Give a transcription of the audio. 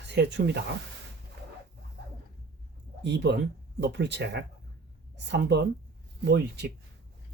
새추입니다. 2번 노풀채, 3번 모일집.